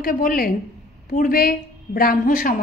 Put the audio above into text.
বললেন, পূর্বে ব্রাহ্ম সমাজ।